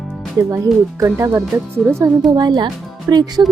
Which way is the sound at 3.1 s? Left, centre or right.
Right.